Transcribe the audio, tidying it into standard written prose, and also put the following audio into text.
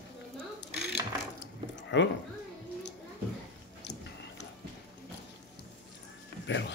Oh. Pero.